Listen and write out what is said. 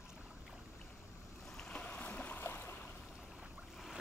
(no speech)